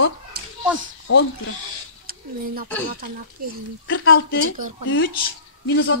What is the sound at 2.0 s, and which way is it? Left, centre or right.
Speech, right.